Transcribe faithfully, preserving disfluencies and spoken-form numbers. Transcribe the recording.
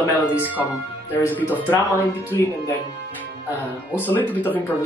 The melodies come, there is a bit of drama in between, and then uh, also a little bit of improvisation.